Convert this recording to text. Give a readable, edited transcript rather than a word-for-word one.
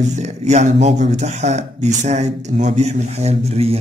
There. يعني الموقع بتاعها بيساعد ان هو بيحمي الحياة البرية.